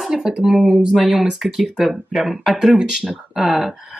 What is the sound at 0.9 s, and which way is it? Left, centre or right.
Speech, centre.